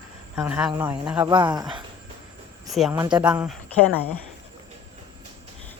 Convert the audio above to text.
ห่างๆหน่อยนะครับว่า เสียงมันจะดังแค่ไหน